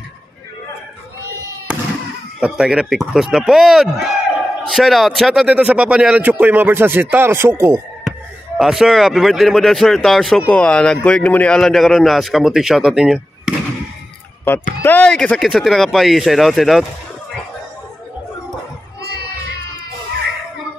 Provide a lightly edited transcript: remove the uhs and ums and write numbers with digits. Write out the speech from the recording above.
Patay ka na, piktos na pod. Shout out dito sa papa ni Alan Chukoy mga birds, si Tar Soko. Sir, happy birthday mo dahil sir, Tar Soko. Nagkuyog na mo ni Alan dia karon na kamuti shout out ninyo. Patay kasakit sa tirang apay. Shout out, shout out.